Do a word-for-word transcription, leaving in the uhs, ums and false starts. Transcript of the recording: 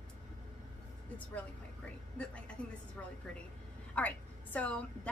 It's really quite great. I think this is really pretty. All right, so that.